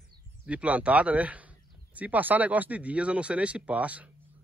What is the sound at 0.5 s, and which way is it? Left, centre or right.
Speech, right.